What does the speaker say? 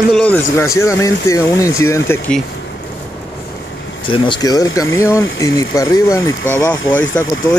Desgraciadamente un incidente aquí. Se nos quedó el camión y ni para arriba ni para abajo. Ahí está con todo.